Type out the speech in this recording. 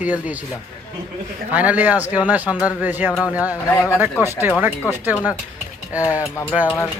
Serial দিয়েছিলাম। Finally আজকে ওনার সন্ধান পেয়েছি আমরা। উনি অনেক কষ্টে, অনেক কষ্টে ওনার আমরা ওনার।